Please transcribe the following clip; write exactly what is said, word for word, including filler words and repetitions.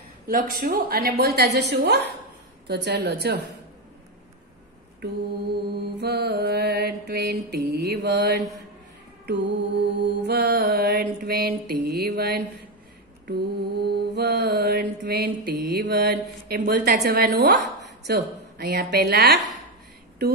લખશું અને બોલતા જશું હો. તો ચલો જો, two one twenty one, two one twenty one, two one twenty one એમ બોલતા જવાનું હો. જો અહીંયા પહેલા.